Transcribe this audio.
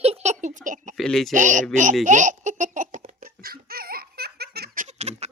પેલી છે બિલ્લી કે.